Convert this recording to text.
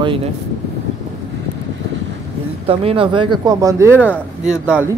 Aí, né? Ele também navega com a bandeira da